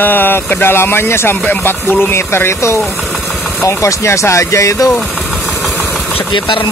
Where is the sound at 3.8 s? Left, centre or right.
Left.